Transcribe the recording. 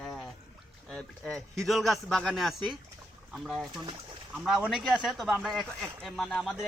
হিজল গাছ বাগানে আছি। আমরা এখন, আমরা অনেকে আছে, তবে আমরা মানে আমাদের।